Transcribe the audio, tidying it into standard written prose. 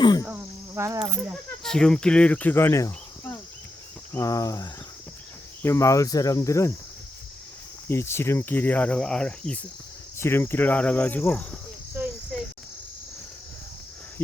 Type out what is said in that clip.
말아 완전. 지름길을 이렇게 가네요. 아, 이 마을 사람들은 이 지름길을 알아가지고.